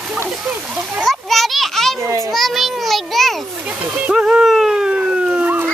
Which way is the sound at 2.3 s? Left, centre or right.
Centre.